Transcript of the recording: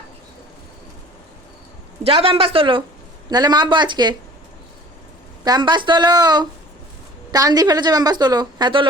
যাও প্যাম্পাস তোলো, নাহলে মাপবো আজকে। প্যাম্পাস তোলো, টান দিয়ে ফেলেছো, প্যাম্পাস তোলো। হ্যাঁ তোলো।